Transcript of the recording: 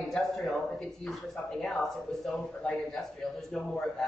Industrial, if it's used for something else, it was zoned for light industrial, there's no more of that.